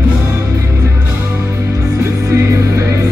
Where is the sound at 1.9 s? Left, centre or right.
Right.